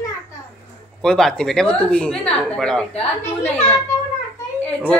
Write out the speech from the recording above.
कोई बात नहीं बेटे, वो तू भी बड़ा। बेटा, तू नहीं। वो।